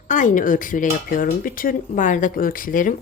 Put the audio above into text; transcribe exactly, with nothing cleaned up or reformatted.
Aynı ölçüyle yapıyorum. Bütün bardak ölçülerim.